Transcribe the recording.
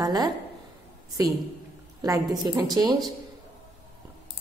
Color. See, like this you can change.